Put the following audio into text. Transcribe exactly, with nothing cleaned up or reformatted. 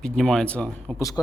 Піднімається, опускається.